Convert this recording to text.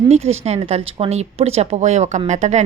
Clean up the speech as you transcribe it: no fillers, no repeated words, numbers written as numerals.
చిన్ని కృష్ణయ్యని తలుచుకొని ఇప్పుడు చెప్పబోయే ఒక మెథడ్.